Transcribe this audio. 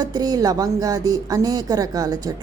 లవంగాది అనేక రకాల చెట్లు.